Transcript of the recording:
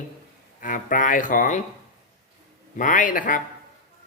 ปลายของ ไม้นะครับ